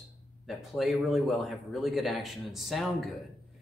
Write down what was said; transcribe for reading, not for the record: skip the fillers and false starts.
that play really well, have really good action, and sound good.